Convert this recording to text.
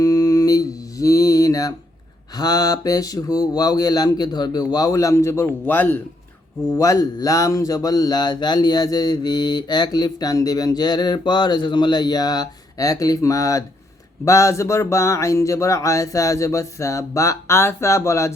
উম্মিয়্যিনা, হা পেশ হু, ওয়াও গিয়ে লামকে ধরবে, ওয়াও লাম জবর ওয়াল, হুয়াল, লাম জবর লা, জাল ইয়া জের জি, এক লিফ টান দিবেন, জেরের পর জজমলা ইয়া, এক লিফ মাদ, বা জবর বা, আইন জবর আসা জবর সা, বা আসা বলা।